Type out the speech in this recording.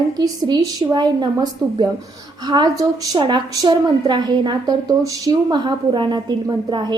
की श्री शिवाय नमस्तुभ्यम हा जो षडाक्षर मंत्र आहे ना, तर तो शिव महापुराणातील मंत्र आहे.